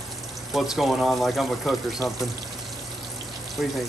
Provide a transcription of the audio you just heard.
What's going on, like I'm a cook or something. What do you think?